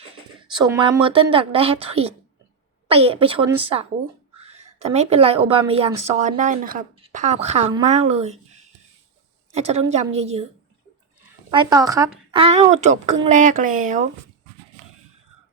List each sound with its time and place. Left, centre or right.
0.3 s a woman's voice: centre
4.4 s a sound: right
4.8 s a woman's voice: centre
11.5 s a woman's voice: centre